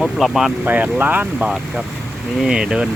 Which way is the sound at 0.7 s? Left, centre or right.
Right.